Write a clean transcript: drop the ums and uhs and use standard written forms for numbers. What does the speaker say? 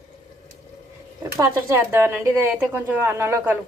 పచ్చడి చేద్దామనండి. ఇదైతే కొంచెం అన్నంలో కలుపు.